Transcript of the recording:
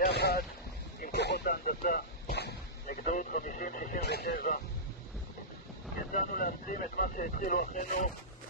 יחד עם כוחות ההנדסה מגדוד 5067 יצאנו להשלים את מה שהתחילו אחינו.